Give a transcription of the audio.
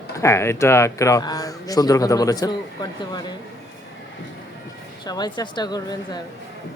হ্যাঁ, এটা একটা আর দেশের সুন্দর কথা বলেছেন। জন্য কিছু করতে পারে। সবাই চেষ্টা করবেন স্যার।